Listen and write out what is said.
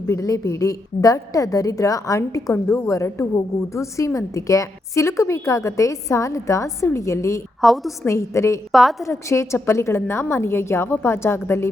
ಬಿಡಲೇಬೇಡಿ. ದಟ್ಟ ದರಿದ್ರ ಅಂಟಿಕೊಂಡು ಹೊರಟು ಹೋಗುವುದು ಶ್ರೀಮಂತಿಕೆ, ಸಿಲುಕಬೇಕಾಗತ್ತೆ ಸಾಲದ ಸುಳಿಯಲ್ಲಿ. ಹೌದು ಸ್ನೇಹಿತರೆ, ಪಾದರಕ್ಷೆ ಚಪ್ಪಲಿಗಳನ್ನ ಮನೆಯ ಯಾವ ಜಾಗದಲ್ಲಿ.